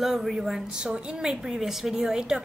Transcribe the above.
Hello everyone, so in my previous video I talked